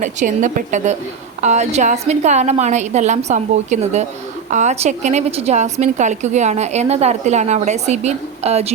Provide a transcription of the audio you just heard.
ചെന്ന് പെട്ടത്. ജാസ്മിൻ കാരണമാണ് ഇതെല്ലാം സംഭവിക്കുന്നത്. ആ ചെക്കനെ വെച്ച് ജാസ്മിൻ കളിക്കുകയാണ് എന്ന തരത്തിലാണ് അവിടെ സിബിൻ.